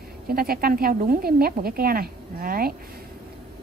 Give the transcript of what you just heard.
Chúng ta sẽ căn theo đúng cái mép của cái ke này. Đấy.